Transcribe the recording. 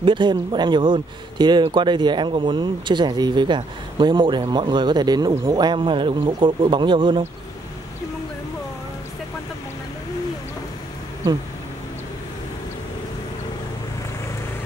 Biết thêm bọn em nhiều hơn. Thì qua đây thì em có muốn chia sẻ gì với cả người hâm mộ để mọi người có thể đến ủng hộ em hay là ủng hộ câu lạc bộ bóng nhiều hơn không? Thì mong người hâm mộ sẽ quan tâm bóng đá nữ nhiều hơn. Ừ.